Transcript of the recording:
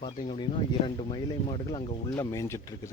பார்த்திங்க அப்படின்னா 2 மயிலை மாடுகள் அங்கே உள்ளே மேய்ஞ்சிட்ருக்குது.